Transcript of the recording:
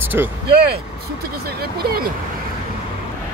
Too. Yeah, two tickets they put on them.